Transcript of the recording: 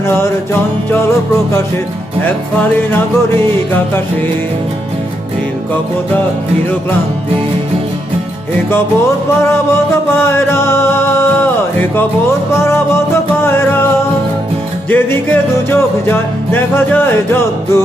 আর চঞ্চল প্রকাশে এক ফালি নাগরিক আকাশে নীল কপোতাক্ষীর ক্লান্তি। হে কপোত পারাবত পায়রা, হে কপোত পারাবত পায়রা, যেদিকে দু চোখ যায় দেখা যায় যদ্দূর।